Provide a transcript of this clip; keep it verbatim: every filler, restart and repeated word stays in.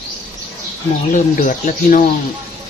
หม้อเริ่มเดือดแล้วพี่น้อง